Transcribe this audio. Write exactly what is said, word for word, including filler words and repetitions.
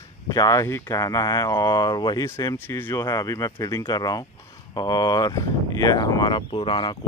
क्या ही कहना है। और वही सेम चीज़ जो है अभी मैं फीलिंग कर रहा हूँ। और यह है हमारा पुराना।